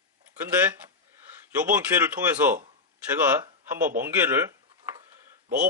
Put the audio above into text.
근데 요번 기회를 통해서 제가 한번 멍게를 먹어.